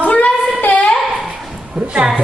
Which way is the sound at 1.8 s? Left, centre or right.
Right.